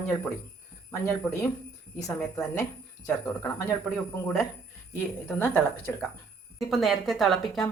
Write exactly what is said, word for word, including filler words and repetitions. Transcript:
മഞ്ഞൾപ്പൊടി മഞ്ഞൾപ്പൊടിയും ഈ സമയത്ത് തന്നെ ചേർത്ത് കൊടുക്കണം. മഞ്ഞൾപ്പൊടി ഉപ്പും കൂടെ ഈ ഇതൊന്ന് തിളപ്പിച്ചെടുക്കാം. ഇതിപ്പോൾ നേരത്തെ തിളപ്പിക്കാൻ.